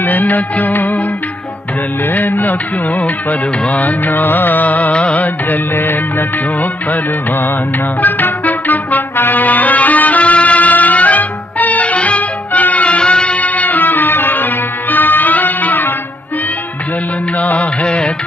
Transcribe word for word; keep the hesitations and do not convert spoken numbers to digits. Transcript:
न क्यों जले न क्यों परवाना, जले न क्यों परवाना। जलना है।